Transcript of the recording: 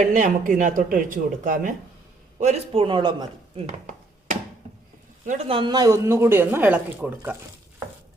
എണ്ണ നമുക്ക് ഇതിനകത്തോട്ട് ഒഴിച്ചു കൊടുക്കാമേ. ഒരു സ്പൂണോളം മതി. എന്നിട്ട് നന്നായി ഒന്നുകൂടി ഒന്ന് ഇളക്കി കൊടുക്കാം.